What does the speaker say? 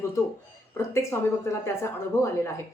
होतो. प्रत्येक स्वामी भक्ताला त्याचा अनुभव आलेला आहे.